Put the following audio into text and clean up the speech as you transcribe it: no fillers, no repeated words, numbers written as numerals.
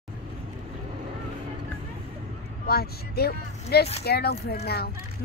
Watch, they're scared of her now.